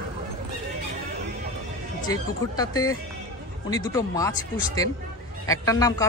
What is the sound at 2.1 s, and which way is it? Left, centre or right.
Speech, centre.